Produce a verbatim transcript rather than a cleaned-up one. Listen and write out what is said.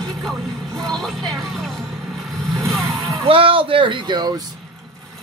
Keep going. We're almost there. Well, there he goes.